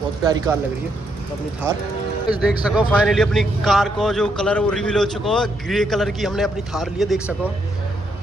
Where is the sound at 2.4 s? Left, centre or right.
Centre.